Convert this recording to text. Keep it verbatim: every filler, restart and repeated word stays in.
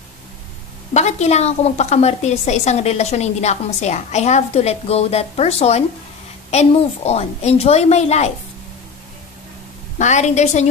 Bakit kailangan ko magpakamartir sa isang relasyon na hindi na ako masaya? I have to let go that person and move on. Enjoy my life. Maaring there's a new